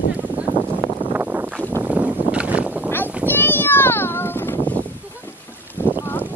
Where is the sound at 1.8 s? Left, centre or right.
Centre.